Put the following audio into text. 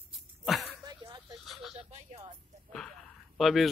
Боятся, Сережа, боятся, боятся. Побежали.